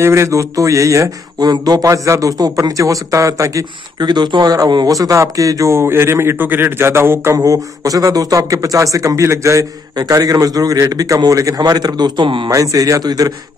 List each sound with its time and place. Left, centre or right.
0.0 s a man's voice: right
1.4 s a man's voice: right
4.0 s speech: right
4.9 s a man's voice: right
7.3 s a man's voice: right
9.9 s a man's voice: right
12.4 s a man's voice: right